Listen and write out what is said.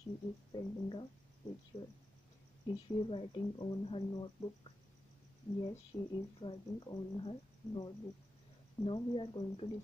She is painting a picture. Is she writing on her notebook? Yes, she is writing on her notebook. Now we are going to